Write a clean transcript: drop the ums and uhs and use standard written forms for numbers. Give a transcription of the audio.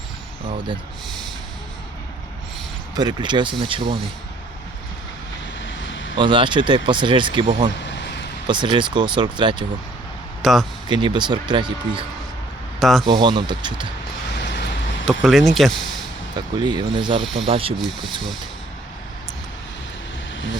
А1. Переключився на червоний. О, знаєш, що це як пасажирський вагон. Пасажирського 43-го. Та. Таке ніби 43-й поїхав. Та. Вагоном так чути. То колінники? Так, колії, вони зараз там далі будуть працювати.